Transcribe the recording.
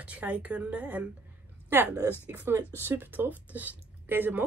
Scheikunde. En ja, dus ik vond het super tof. Dus deze mok.